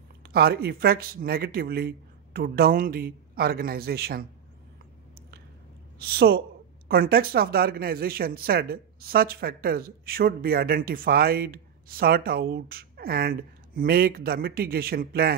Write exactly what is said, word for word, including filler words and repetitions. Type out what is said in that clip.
or affects negatively to down the organization. So, context of the organization said such factors should be identified, sought out, and make the mitigation plan.